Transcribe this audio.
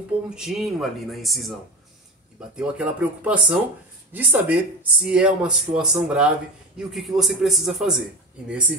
Pontinho ali na incisão. E bateu aquela preocupação de saber se é uma situação grave e o que você precisa fazer. E nesse